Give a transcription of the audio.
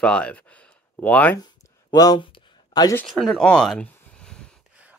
5. Why? Well, I just turned it on.